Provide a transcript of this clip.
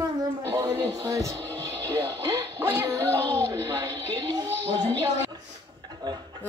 Não, mas ele faz. Oh my goodness. Pode mudar.